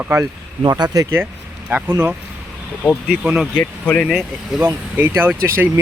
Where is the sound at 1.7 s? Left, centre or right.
Right.